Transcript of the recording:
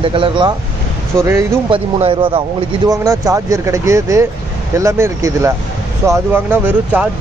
இந்த கலர்லாம். ஸோ இதுவும் 13,000 ரூபா தான் உங்களுக்கு. இது வாங்கினா சார்ஜர் கிடைக்கிது, எல்லாமே இருக்குது இதில். ஸோ அது வாங்கினா வெறும் சார்ஜ்.